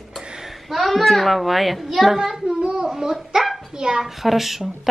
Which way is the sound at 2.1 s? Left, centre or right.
Centre.